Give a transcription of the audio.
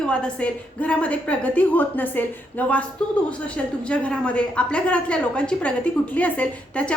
वाद असेल, घरामध्ये प्रगती होत नसेल, वास्तुदोष असेल तुमच्या घरामध्ये, आपल्या घरातल्या लोकांची प्रगती कुठली असेल त्याच्या.